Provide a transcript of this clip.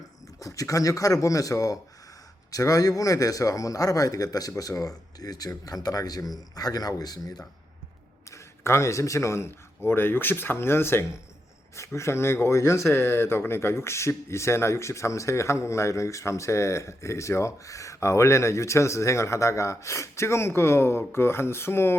굵직한 역할을 보면서 제가 이분에 대해서 한번 알아봐야 되겠다 싶어서 간단하게 지금 확인하고 있습니다. 강애심 씨는 올해 63년생, 63년이고 연세도 그러니까 62세나 63세, 한국 나이로 63세죠. 원래는 유치원 선생을 하다가 지금 한